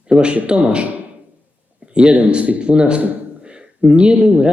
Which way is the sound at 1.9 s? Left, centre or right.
Centre.